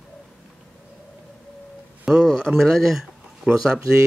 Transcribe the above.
Oh, ambil aja. Close up sih.